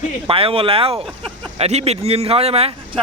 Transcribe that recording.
ไปหมดแล้ว ไอ้ที่บิดเงินเขาใช่ไหม